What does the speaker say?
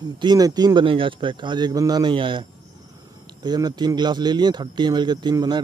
तीन बनेंगे आज पैक, आज एक बंदा नहीं आया। तो ये हमने 3 गिलास ले लिए, 30 ml के 3 बनाए।